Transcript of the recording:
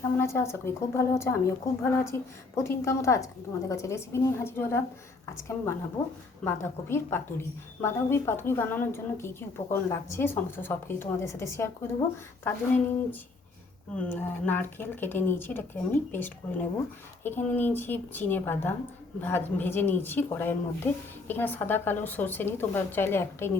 কেমন আছো? আশা করি খুব ভালো আছো। আমিও খুব ভালো আছি। প্রতিদিনকার মতো আজকে তোমাদের কাছে রেসিপি নিয়ে হাজির হলাম। আজকে আমি বানাবো বাঁধাকপির পাতুরি। বাঁধাকপির পাতুরি বানানোর জন্য কী কী উপকরণ লাগছে সমস্ত সব কিছু তোমাদের সাথে শেয়ার করে দেবো। তার জন্য নিয়ে নিচ্ছি নারকেল কেটে নিয়েছি, এটাকে আমি পেস্ট করে নেব। এখানে নিয়েছি চিনে বাদাম, ভেজে নিয়েছি কড়াইয়ের মধ্যে। এখানে সাদা কালো সর্ষে নিই, তোমরা চাইলে একটাই।